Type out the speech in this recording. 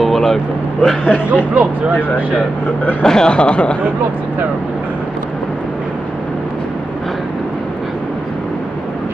Will open. Your vlogs are actually shit. Your vlogs are terrible.